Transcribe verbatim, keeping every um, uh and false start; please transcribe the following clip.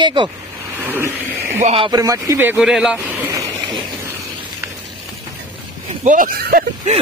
को बाप रे मट्टी फेंको रे ला। वो।